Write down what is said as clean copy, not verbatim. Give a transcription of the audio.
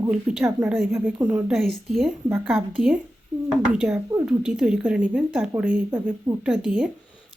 গোল পিঠা আপনারা এইভাবে কোনো ডাইস দিয়ে বা কাপ দিয়ে দুইটা রুটি তৈরি করে নেবেন। তারপরে এইভাবে পুরটা দিয়ে।